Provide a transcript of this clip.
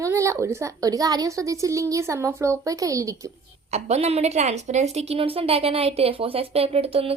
ഒന്നുമല്ല, ഒരു കാര്യം ശ്രദ്ധിച്ചില്ലെങ്കിൽ സംഭവം ഫ്ലോപ്പായി കയ്യിലിരിക്കും. അപ്പോൾ നമ്മുടെ transparent sticky notes ഉണ്ടാക്കാനായിട്ട് A4 size paper എടുത്തൊന്ന്.